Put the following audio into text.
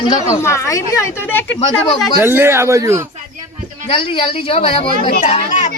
બધું બહુ. જલ્દી આ બાજુ. જલ્દી જલ્દી જો, બધા બહુ બચ્ચા.